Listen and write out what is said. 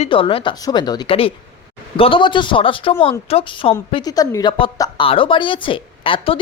দলনেতা শুভেন্দু অধিকারী। গত বছর স্বরাষ্ট্র মন্ত্রক সম্প্রতি তার নিরাপত্তা আরও বাড়িয়েছে। এতদিন।